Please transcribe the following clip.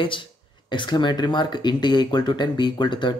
Exclamatory mark int a equal to 10, b equal to 30.